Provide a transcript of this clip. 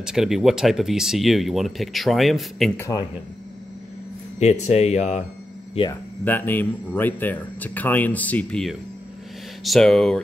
It's going to be what type of ECU. You want to pick Triumph and Keihin. It's a, yeah, that name right there. It's a Keihin CPU. So, or